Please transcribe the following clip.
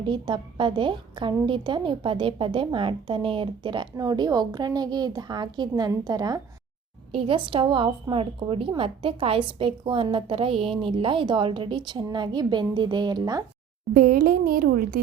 ತಪ್ಪದೆ ಖಂಡಿತ ನೀವು ಪದೇ ಪದೇ ಮಾಡ್ತಾನೆ ಇರ್ತೀರ. ನೋಡಿ, ಒಗ್ಗರಣೆಗೆ ಇದು ಹಾಕಿದ ನಂತರ ಈಗ ಸ್ಟವ್ ಆಫ್ ಮಾಡ್ಕೊಡಿ. ಮತ್ತೆ ಕಾಯಿಸ್ಬೇಕು ಅನ್ನೋ ಥರ ಏನಿಲ್ಲ, ಇದು ಆಲ್ರೆಡಿ ಚೆನ್ನಾಗಿ ಬೆಂದಿದೆ ಎಲ್ಲ. ಬೇಳೆ ನೀರು.